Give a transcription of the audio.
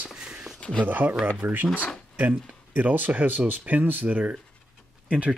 Or the hot rod versions. And it also has those pins that are